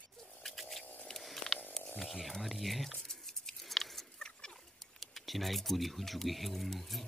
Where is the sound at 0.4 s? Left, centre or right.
Centre.